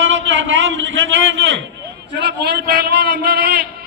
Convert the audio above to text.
के नाम लिखे जाएंगे, सिर्फ वही पहलवान अंदर है।